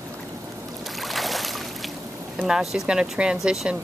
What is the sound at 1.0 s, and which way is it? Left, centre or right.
Boat, centre.